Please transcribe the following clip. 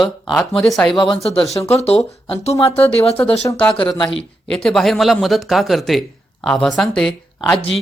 आतमध्ये साईबाबांचं दर्शन करतो आणि तू मात्र देवाचं दर्शन का करत नाही? येथे बाहेर मला मदत का करते? आभा सांगते, आजी.